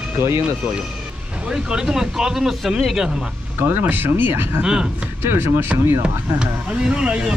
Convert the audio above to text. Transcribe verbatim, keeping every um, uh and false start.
隔音的作用。我你搞得这么搞这么神秘干什么？搞得这么神秘啊？嗯，这有什么神秘的吗？啊，你弄了一个。